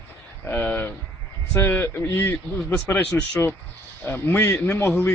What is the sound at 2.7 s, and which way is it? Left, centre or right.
Speech, centre.